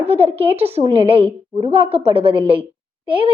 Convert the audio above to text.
வாழ்வதற்கேற்ற சூழ்நிலை உருவாக்கப்படுவதில்லை. தேவை.